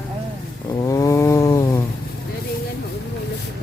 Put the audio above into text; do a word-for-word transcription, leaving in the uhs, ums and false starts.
โอ้